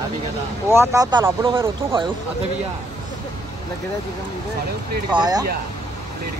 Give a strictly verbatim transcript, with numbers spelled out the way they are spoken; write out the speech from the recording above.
اوہ آٹا اتا لبھ لو، فیر اوتھوں کھائیو۔ لگے دا چکن۔ سالے، اوہ پلیٹ کھایا۔ پلیٹ۔